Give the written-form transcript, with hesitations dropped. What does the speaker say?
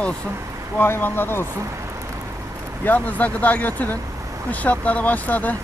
Olsun, bu hayvanlara olsun. Yanınızda gıda götürün. Kış şartları başladı.